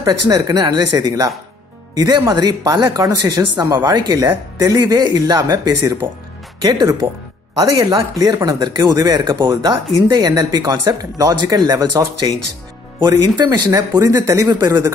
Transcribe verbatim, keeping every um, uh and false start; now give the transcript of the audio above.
பிரச்சனை இருக்குன்னு அனலைஸ் செய்தீங்களா? இதே மாதிரி பல கான்வர்சேஷன்ஸ் நம்ம வாழ்க்கையில தெளிவே இல்லாம பேசியிருப்போம், கேட்டிருப்போம். அதையெல்லாம் கிளியர் பண்ணுவதற்கு உதவியா இருக்க போவது தான் இந்த N L P concept, logical levels of change. ஒரு இன்ஃபர்மேஷனை புரிந்து தெளிவு பெறுவதற்கு.